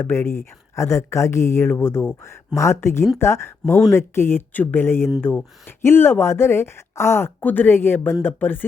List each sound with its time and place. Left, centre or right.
0.0 s speech: left
7.4 s speech: left